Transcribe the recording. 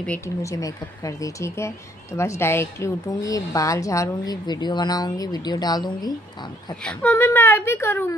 बेटी मुझे मेकअप कर दी, ठीक है। तो बस डायरेक्टली उठूँगी, बाल झाड़ूंगी, वीडियो बनाऊंगी, वीडियो डाल दूँगी, काम ख़त्म। मम्मी मैं भी करूँगी।